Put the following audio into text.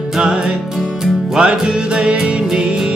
Night? Why do they need